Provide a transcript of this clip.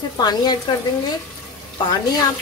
पानी ऐड कर देंगे। पानी आप